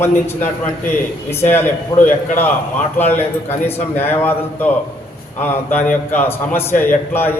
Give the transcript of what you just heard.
సంబంధించినటువంటి విషయాలు ఎప్పుడు ఎక్కడా మాట్లాడలేదు. కనీసం న్యాయవాదులతో దాని యొక్క సమస్య ఎట్లా.